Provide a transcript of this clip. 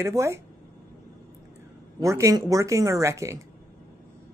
Way? Working or wrecking?